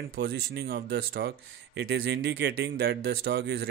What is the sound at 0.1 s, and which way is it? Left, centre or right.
Speech, right.